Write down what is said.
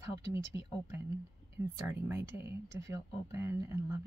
Helped me to be open in starting my day, to feel open and loving.